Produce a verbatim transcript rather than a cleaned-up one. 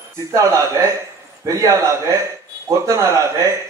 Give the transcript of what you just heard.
சித்தாளாக, பெரியாளாக, கொத்தனாராக.